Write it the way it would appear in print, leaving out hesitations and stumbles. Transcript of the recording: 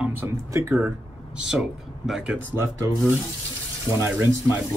Some thicker soap that gets left over when I rinsed my